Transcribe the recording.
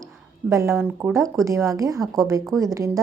ಬೆಲ್ಲವನ್ನು ಕೂಡ ಕುದಿಯುವಾಗೆ ಹಾಕ್ಕೋಬೇಕು. ಇದರಿಂದ.